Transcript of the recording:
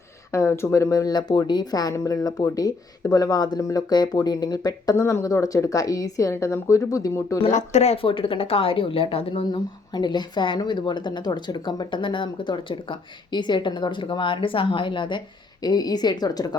ചുമരുമ്മലുള്ള പൊടി, ഫാനുമ്മലുള്ള പൊടി, ഇതുപോലെ വാതിലുമ്മലൊക്കെ പൊടി ഉണ്ടെങ്കിൽ പെട്ടെന്ന് നമുക്ക് തുടച്ചെടുക്കാം. ഈസി ആയിട്ട് നമുക്കൊരു ബുദ്ധിമുട്ടുമില്ല. നമ്മൾ അത്ര എഫേർട്ട് എടുക്കേണ്ട കാര്യമില്ല കേട്ടോ അതിനൊന്നും. കണ്ടില്ലേ, ഫാനും ഇതുപോലെ തന്നെ തുടച്ചെടുക്കാം. പെട്ടെന്ന് തന്നെ നമുക്ക് തുടച്ചെടുക്കാം. ഈസി ആയിട്ട് തന്നെ തുടച്ചെടുക്കാം. ആരുടെ സഹായം ഇല്ലാതെ ഈസി ആയിട്ട് തുടച്ചെടുക്കാം.